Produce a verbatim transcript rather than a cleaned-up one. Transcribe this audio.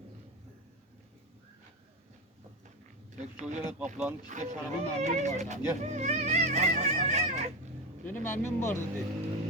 Çek çocuğuna kapılarını kilitle şu arabanın. Benim emmim var. Gel. Benim emmim vardı dedi.